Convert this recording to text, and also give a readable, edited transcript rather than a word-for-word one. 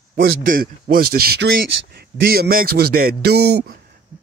Was the streets. DMX was that dude.